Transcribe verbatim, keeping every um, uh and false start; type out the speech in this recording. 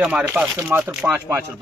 हमारे पास से मात्र पाँच पाँच रुपए।